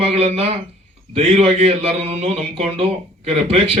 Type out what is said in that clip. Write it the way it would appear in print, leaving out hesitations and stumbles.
ಸಿನಿಮಾಗಳನ್ನ ಧೈರ್ಯವಾಗಿ ಎಲ್ಲರನ್ನೂ ನಂಬ್ಕೊಂಡು, ಯಾಕಂದ್ರೆ ಪ್ರೇಕ್ಷಕ.